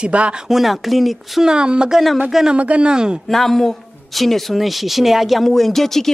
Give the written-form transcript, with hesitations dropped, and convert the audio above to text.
Ba wannan clinic suna magana magana maganan namo shine sunan shi, shine ya gya mu je ciki.